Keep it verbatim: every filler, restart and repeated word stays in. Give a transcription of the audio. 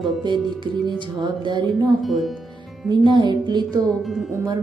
બબ્બે દીકરીની જવાબદારી ન હોત. મીના એટલી તો ઉંમર.